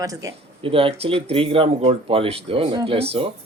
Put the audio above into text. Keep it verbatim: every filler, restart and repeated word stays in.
ಇದು actually three gram gold ಪಾಲಿಶ್ದು necklace.